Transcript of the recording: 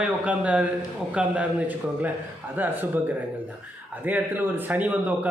உட்காந்தாருன்னு வச்சுக்கோங்களேன், அது அசுப கிரகங்கள் தான். அதே இடத்துல ஒரு சனி வந்து.